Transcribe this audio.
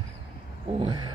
Ой.